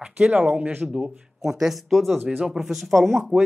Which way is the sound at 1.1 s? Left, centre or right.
Centre.